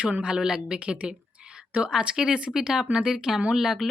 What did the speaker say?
ভীষণ ভালো লাগবে খেতে। তো আজকের রেসিপিটা আপনাদের কেমন লাগলো?